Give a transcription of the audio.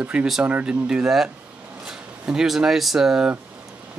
The previous owner didn't do that. And here's a nice